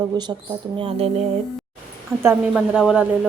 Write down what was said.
बघू शकता तुम्ही आलेले आहेत. आता आम्ही बंदरावर आलेलो.